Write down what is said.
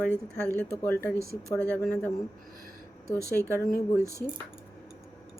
বাড়িতে থাকলে তো কলটা রিসিভ করা যাবে না তেমন, তো সেই কারণেই বলছি।